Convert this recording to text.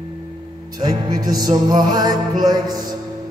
Take me to some high place.